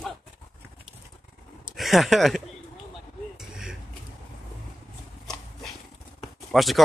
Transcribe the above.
Watch the car.